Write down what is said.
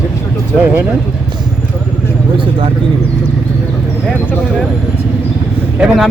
এবং।